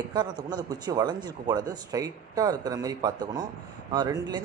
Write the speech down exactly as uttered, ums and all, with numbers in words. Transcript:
எக்காரணத்துக்கு கொண்டும் அந்த குச்சி வளைஞ்சிருக்கக்கூடாது, ஸ்ட்ரைட்டாக இருக்கிற மாதிரி பார்த்துக்கணும். ரெண்டுலேருந்து.